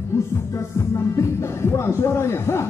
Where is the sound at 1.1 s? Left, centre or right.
Left.